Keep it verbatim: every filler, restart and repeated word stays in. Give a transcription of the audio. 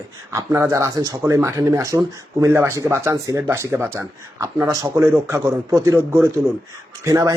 আপনারা যারা আছেন সকলেই মাঠে নেমে আসুন, কুমিল্লাবাসীকে বাঁচান, সিলেটবাসীকে বাঁচান। আপনারা সকলেই রক্ষা করুন, প্রতিরোধ গড়ে তুলুন। সেনাবাহিনী।